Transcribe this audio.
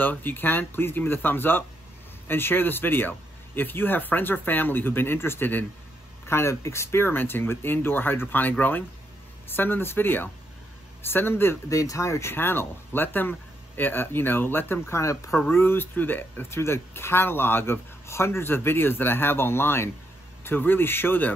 So if you can, please give me the thumbs up and share this video. If you have friends or family who've been interested in kind of experimenting with indoor hydroponic growing, send them this video. Send them the entire channel. Let them, you know, let them kind of peruse through the catalog of hundreds of videos that I have online to really show them.